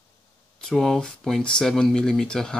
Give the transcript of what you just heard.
12.7 millimeter high.